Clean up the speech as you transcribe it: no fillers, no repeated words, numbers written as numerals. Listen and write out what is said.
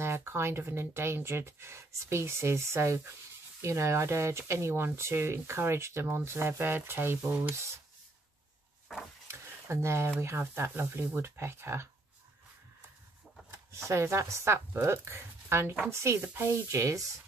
They're kind of an endangered species, so, you know, I'd urge anyone to encourage them onto their bird tables. And there we have that lovely woodpecker. So that's that book, and you can see the pages.